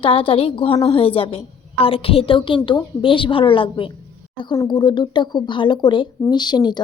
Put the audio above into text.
তাড়াতাড়ি ঘন হয়ে যাবে আর খেতেও কিন্তু বেশ ভালো লাগবে। এখন গুঁড়ো দুধটা খুব ভালো করে মিশিয়ে নিতে।